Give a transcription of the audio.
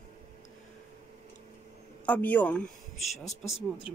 Объем. Сейчас посмотрим.